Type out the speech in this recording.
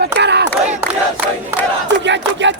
কারা? যুগে যুগে।